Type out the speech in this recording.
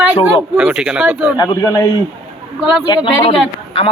সৌরভ। এখন ঠিকানা কোথায়? এখন ঠিকানা এই 1 নম্বর। আমার।